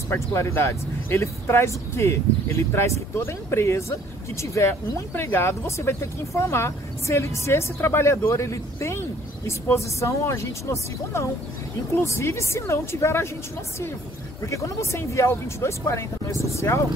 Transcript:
Particularidades. Ele traz o quê? Ele traz que toda empresa que tiver um empregado, você vai ter que informar se esse trabalhador ele tem exposição ao agente nocivo ou não. Inclusive se não tiver agente nocivo. Porque quando você enviar o 2240 no eSocial,